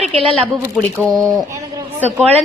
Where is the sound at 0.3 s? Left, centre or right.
Centre.